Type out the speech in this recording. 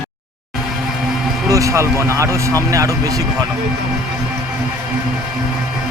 পুরো শালবন, আরও সামনে আরও বেশি ঘন।